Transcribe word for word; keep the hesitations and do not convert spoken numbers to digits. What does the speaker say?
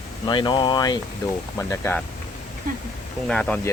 น้อยๆ ดูบรรยากาศ ทุ่งนาตอนเย็น